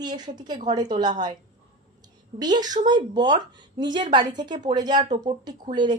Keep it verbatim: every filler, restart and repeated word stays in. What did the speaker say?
দিয়ে সেটিকে ঘরে তোলা হয়। বিয়ের সময় বর নিজের বাড়ি থেকে পড়ে যাওয়া টোপরটি খুলে।